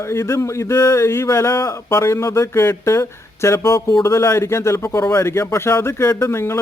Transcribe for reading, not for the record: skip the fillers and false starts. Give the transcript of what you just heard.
ഇത് ഈ വില പറയുന്നത് കേട്ട് ചിലപ്പോൾ കൂടുതലായിരിക്കാം, ചിലപ്പോൾ കുറവായിരിക്കാം. പക്ഷെ അത് കേട്ട് നിങ്ങൾ